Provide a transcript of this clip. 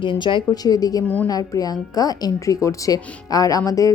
Enjoy করছি। ওইদিকে moon আর Priyanka entry করছে। আর আমাদের।